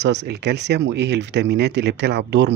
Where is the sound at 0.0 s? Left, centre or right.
Right.